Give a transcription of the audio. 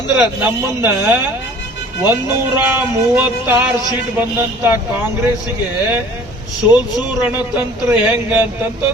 ಅಂದ್ರ ನಮ್ಮನ್ನ 136 ಸೀಟ್ ಬಂದಂತ ಕಾಂಗ್ರೆಸ್ಗೆ ಸೋಲ್ಸು ರಣತಂತ್ರ ಹೆಂಗ ಅಂತಂತ.